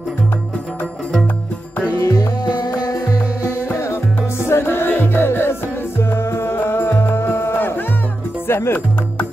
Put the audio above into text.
سي أحمد.